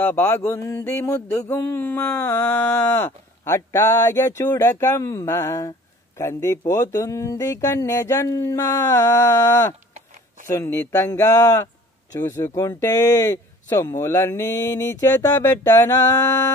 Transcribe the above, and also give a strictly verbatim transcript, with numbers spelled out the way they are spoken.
బాగుంది ముద్దుగుమ్మ, అట్టాగే చూడకమ్మ కందిపోతుంది కన్య జన్మ. సున్నితంగా చూసుకుంటే సొమ్ములన్నీ నీ చేత పెట్టనా.